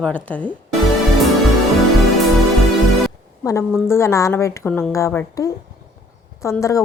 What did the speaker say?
పడుతుంది. మనం ముందుగా నానబెట్టుకున్నాం కాబట్టి తొందరగా.